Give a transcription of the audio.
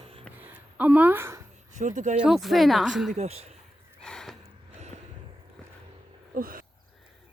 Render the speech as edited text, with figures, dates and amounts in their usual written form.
Ama Şurada gayamız var, çok fena. Bak şimdi gör.